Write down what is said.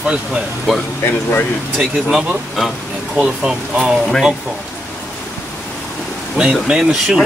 First plan. What? And it's right here. Take his number and call it from Unc phone. Man the shooter.